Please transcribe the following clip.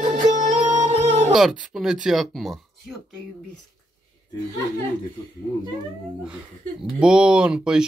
Start, spuneți acum. Și eu te iubesc. Te iubesc mult de tot, mult, mult, mult, mult de tot. Bun, păi.